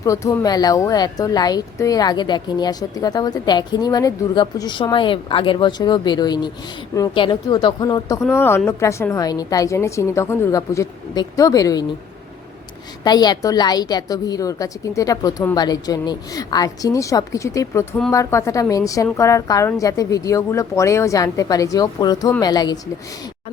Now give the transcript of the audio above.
প্রথম মেলা, ও এত লাইট তো এর আগে দেখেনি। আর সত্যি কথা বলতে দেখেনি মানে দুর্গাপুজোর সময় আগের বছরও বেরোয়নি, কেন কি ও তখন ওর অন্নপ্রাশন হয়নি, তাই জন্য চিনি তখন দুর্গাপুজো দেখতেও বেরোয়নি। তাই এত লাইট এত ভিড় ওর কাছে কিন্তু এটা প্রথমবারের জন্যেই। আর চিনি সব কিছুতেই প্রথমবার কথাটা মেনশন করার কারণ যাতে ভিডিওগুলো পরেও জানতে পারে যে ও প্রথম মেলা গেছিলো।